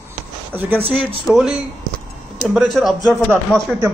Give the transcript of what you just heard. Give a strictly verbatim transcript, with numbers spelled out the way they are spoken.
As you can see, it slowly temperature observed for the atmosphere temperature.